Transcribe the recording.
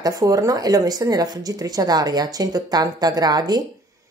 Forno e l'ho messa nella friggitrice ad aria a 180 gradi.